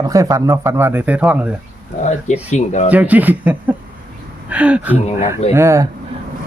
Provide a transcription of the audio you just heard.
เคยฝันเนาะฝันว่าได้ใส่ท่องเลย เจ็บคิงตลอด เจ็บจริง คิงยังหนักเลย เออ